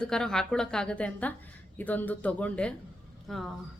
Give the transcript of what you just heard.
ಅದಕ್ಕಾರ ಹಾಕೊಳ್ಳೋಕ್ಕಾಗತ್ತೆ ಅಂತ ಇದೊಂದು ತೊಗೊಂಡೆ.